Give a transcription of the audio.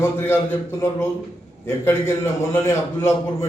ముఖ్యమంత్రి గారు చెప్తున్నారు రోజు ఎక్కడికి వెళ్ళినా. మొన్ననే అబ్దుల్లాపూర్.